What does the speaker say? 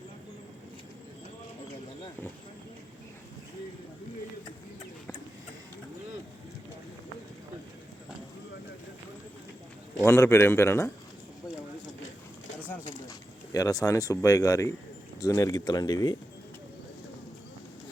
Owner పేరు ఏం పేరన్నా? ఎర్రసాని సుబ్బయ్య గారి జూనియర్ గిత్తలండి ఇవి.